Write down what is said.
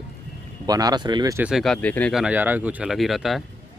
Banaras railway station का देखने का नज़ारा कुछ अलग ही रहता है।